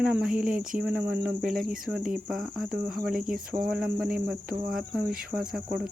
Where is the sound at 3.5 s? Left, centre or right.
Centre.